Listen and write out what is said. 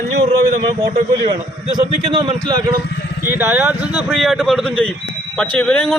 500 രൂപ വീതം ഓട്ടോക്കൂലി വേണം. ഇത് ശ്രദ്ധിക്കുന്നവർ മനസ്സിലാക്കണം. ഈ ഡയാലിസിസ് ഫ്രീ ആയിട്ട് പലയിടത്തും ചെയ്യും. പക്ഷേ ഇവരെയും കൊണ്ട്.